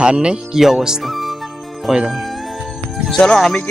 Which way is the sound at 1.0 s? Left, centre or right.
Centre.